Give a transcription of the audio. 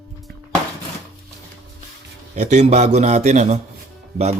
Ito yung bago natin, ano? Bago.